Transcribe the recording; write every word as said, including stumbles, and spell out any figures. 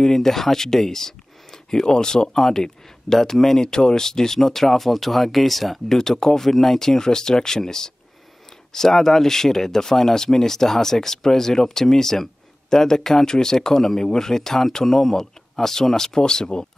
During the Hajj days. He also added that many tourists did not travel to Hargeisa due to COVID nineteen restrictions. Saad Ali Shire, the finance minister, has expressed optimism that the country's economy will return to normal as soon as possible.